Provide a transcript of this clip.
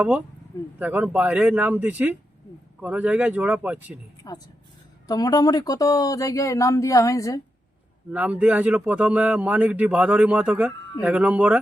তো এখন বাইরে নাম দিছি, কোনো জায়গায় জোড়া পাচ্ছি না। আচ্ছা, তো মোটামুটি কত জায়গায় নাম দেওয়া হয়েছে? নাম দেওয়া হয়েছিল প্রথমে মানিকডি ভাদরি মাহাতোকে 1 নম্বরে।